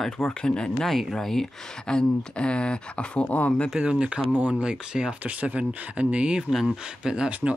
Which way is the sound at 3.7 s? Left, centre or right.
Centre.